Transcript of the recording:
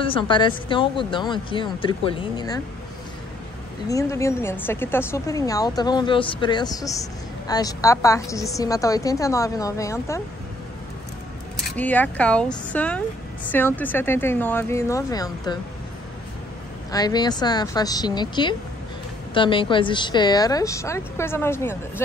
Parece que tem um algodão aqui, um tricoline, né? Lindo, lindo, lindo. Isso aqui tá super em alta. Vamos ver os preços. A parte de cima tá R$ 89,90. E a calça, R$ 179,90. Aí vem essa faixinha aqui, também com as esferas. Olha que coisa mais linda.